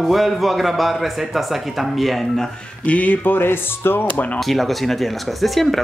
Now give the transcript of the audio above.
Vuelvo a grabar recetas aquí también. Y por esto, bueno, aquí la cocina tiene las cosas de siempre.